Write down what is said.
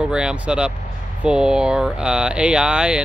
Program set up for AI.